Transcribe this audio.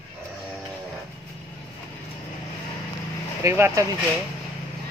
এটা কি বাচ্চা দিছে?